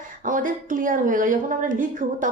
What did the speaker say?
আমাদের ক্লিয়ার হয়ে গেল। যখন আমরা লিখবো।